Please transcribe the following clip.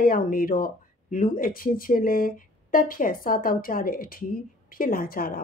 ရောက်နေတော့ လူအချင်းချင်းလဲ သတ်ဖြတ်စားသောက်ကြတဲ့အထိ ဖြစ်လာကြတာ။